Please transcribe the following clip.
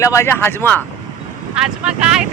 पाहिजे हाजमा. हाजमा काय?